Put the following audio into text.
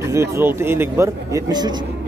136 51 73.